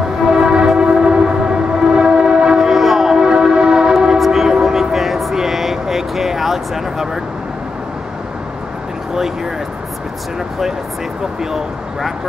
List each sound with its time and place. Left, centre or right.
0.4 s train: centre
2.7 s train: centre
4.3 s vehicle: centre